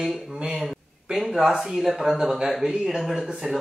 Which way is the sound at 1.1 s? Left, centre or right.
Centre.